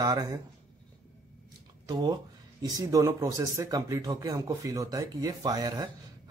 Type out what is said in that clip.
रहे हैं, तो वो इसी दोनों प्रोसेस से कंप्लीट होके हमको फील होता है कि ये फायर है।